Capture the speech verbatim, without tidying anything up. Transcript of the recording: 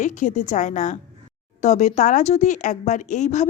খেতে চায় না। তবে তারা যদি একবার এইভাবে।